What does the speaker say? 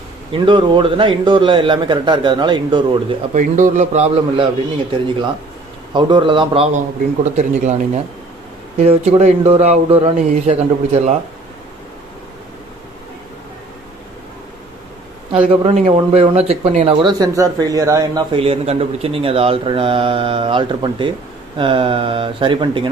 Indoor ஓடுதுன்னா இன்டோரில் எல்லாமே கரெக்டாக இருக்கிறதுனால இன்டோர் ஓடுது. அப்போ இன்டோரில் ப்ராப்ளம் இல்லை அப்படின்னு நீங்கள் தெரிஞ்சுக்கலாம். அவுட்டோரில் தான் ப்ராப்ளம் அப்படின்னு கூட தெரிஞ்சுக்கலாம். நீங்கள் இதை வச்சு கூட இன்டோரா அவுட்டோரா நீங்கள் ஈஸியாக கண்டுபிடிச்சிடலாம். அதுக்கப்புறம் நீங்கள் ஒன் பை ஒன்னாக செக் பண்ணிங்கன்னா கூட சென்சார் ஃபெயிலியராக என்ன ஃபெயிலியர்னு கண்டுபிடிச்சி நீங்கள் அதை ஆல்ட்ரு பண்ணிட்டு சரி பண்ணிட்டீங்கன்னா.